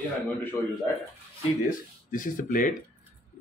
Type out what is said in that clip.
I'm going to show you that. See this. This is the plate.